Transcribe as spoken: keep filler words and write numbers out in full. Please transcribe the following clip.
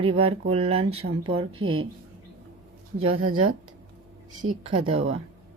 পরিবার কল্যাণ সম্পর্কে যথাযথ শিক্ষা দেওয়া।